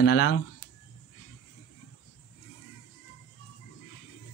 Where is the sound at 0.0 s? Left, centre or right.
Left.